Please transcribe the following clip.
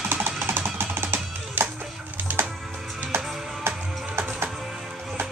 (no speech)